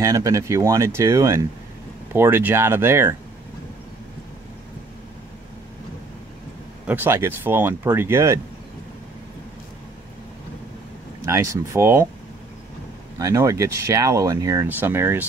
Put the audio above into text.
Hennepin if you wanted to, and portage out of there. Looks like it's flowing pretty good. Nice and full. I know it gets shallow in here in some areas.